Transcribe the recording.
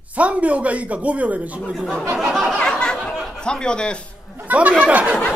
3秒がいいか5秒がいいか自分で決めろ。 3秒です。 3秒か。